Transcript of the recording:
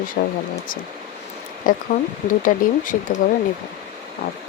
সবাই ভালো আছেন। এখন দুইটা ডিম সিদ্ধ করে নেব। আর